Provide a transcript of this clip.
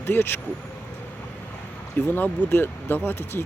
Водичку, і вона буде давати ті.